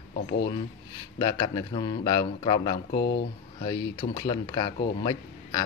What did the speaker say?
បងប្អូនដើរកាត់នៅក្នុងដើមក្រោមដើមគោហើយធុំក្លិនផ្កាគោមិន។